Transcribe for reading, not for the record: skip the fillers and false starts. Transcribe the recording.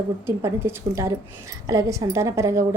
గుర్తింపు తెచ్చుకుంటారు. అలాగే సంతానపరంగా కూడా.